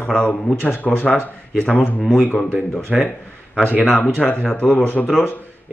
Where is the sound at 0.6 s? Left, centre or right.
Left.